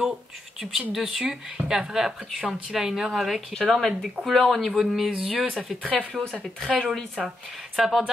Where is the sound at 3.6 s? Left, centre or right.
Centre.